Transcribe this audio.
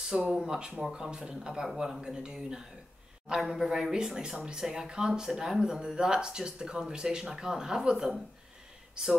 So much more confident about what I'm going to do now. I remember very recently somebody saying, I can't sit down with them, that's just the conversation I can't have with them. So